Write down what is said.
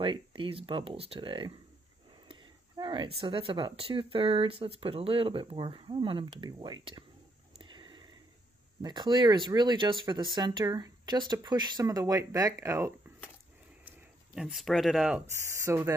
Fight these bubbles today. All right, so that's about 2/3. Let's put a little bit more. I want them to be white. The clear is really just for the center, just to push some of the white back out and spread it out so that